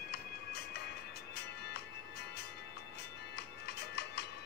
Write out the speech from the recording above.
(no speech)